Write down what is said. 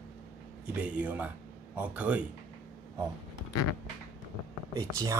伊袂摇嘛，哦，可以，哦，欸，真。